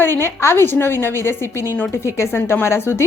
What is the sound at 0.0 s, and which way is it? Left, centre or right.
Speech, left.